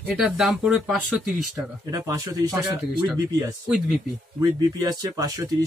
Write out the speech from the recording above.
এটার দাম পড়বে 530 টাকা। এটা 530 টাকা উইথ বিপি আসছে। With BP. With BP আসছে 530।